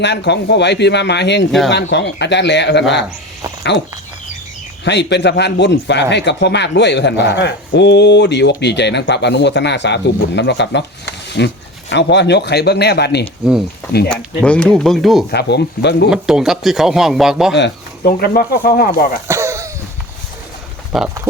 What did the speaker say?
งานของพ่อไหวพี่มาหมาเฮงทีมงานของอาจารย์แหล่ท่านว่า เอาให้เป็นสะพานบุญฝากให้กับพ่อมากด้วยท่านว่า โอ้ดีอกดีใจนังปรับอนุโมทนาสาธุบุญน้ำเนาะครับเนาะเอาพอยกไข่เบิ้งแน่บัดนี้ เบิ่งดูเบิ่งดู ครับผมเบิ้งดู มันตรงกับที่เขาห้องบอกบ่ เออ ตรงกันบ่เขาห้องบอกอ่ะ ปาดโ